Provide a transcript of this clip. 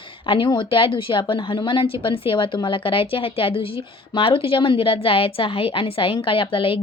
आणि हो, त्या दिवशी आपण हनुमानांची पण सेवा तुम्हाला करायची आहे. त्या दिवशी मारुतीच्या मंदिरात जायचं आहे आणि सायंकाळी आपल्याला एक.